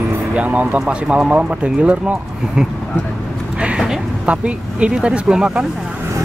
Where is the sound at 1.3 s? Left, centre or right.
Right.